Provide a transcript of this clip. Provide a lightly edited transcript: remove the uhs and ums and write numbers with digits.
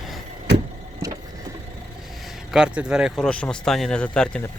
Карти дверей в хорошому стані, не затерті, не.